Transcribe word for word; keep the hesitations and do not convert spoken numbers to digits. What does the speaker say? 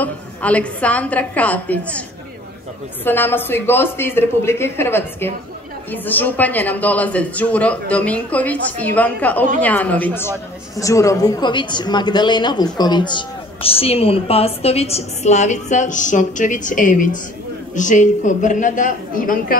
Aleksandra Katić. Sa nama su i gosti iz Republike Hrvatske. Iz Županje nam dolaze Đuro Dominković, Ivanka Ognjanović, Đuro Vuković, Magdalena Vuković, Šimun Pastović, Slavica Šokčević-Ević, Željko Brnada, Ivanka.